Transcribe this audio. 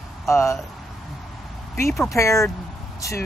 Be prepared to